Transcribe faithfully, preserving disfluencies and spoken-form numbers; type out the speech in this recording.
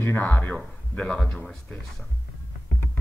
Originario della ragione stessa.